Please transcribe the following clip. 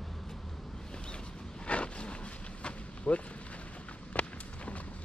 What?